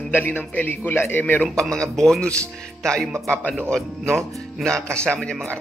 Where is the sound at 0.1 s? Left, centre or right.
Left.